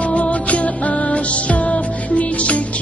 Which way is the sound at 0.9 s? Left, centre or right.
Left.